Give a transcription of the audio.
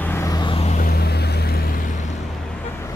(no speech)